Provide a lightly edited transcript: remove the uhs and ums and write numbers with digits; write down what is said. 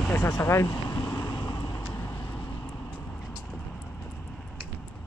Kaya sasakay.